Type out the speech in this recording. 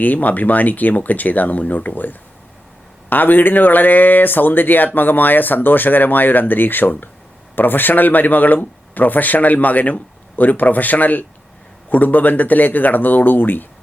അഭിമാനിക്കുകയും ഒക്കെ ചെയ്താണ് മുന്നോട്ട് പോയത്. ആ വീടിന് വളരെ സൗന്ദര്യാത്മകമായ സന്തോഷകരമായ ഒരു അന്തരീക്ഷമുണ്ട്. പ്രൊഫഷണൽ മരുമകളും പ്രൊഫഷണൽ മകനും ഒരു പ്രൊഫഷണൽ കുടുംബ ബന്ധത്തിലേക്ക് കടന്നതോടുകൂടി.